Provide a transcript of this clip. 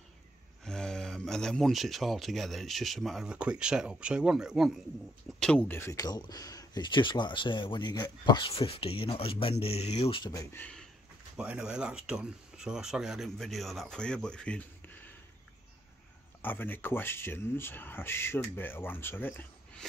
And then once it's all together, it's just a matter of a quick setup. So it wasn't too difficult. It's just like I say, when you get past 50, you're not as bendy as you used to be. But anyway, that's done. So sorry I didn't video that for you, but if you have any questions, I should be able to answer it.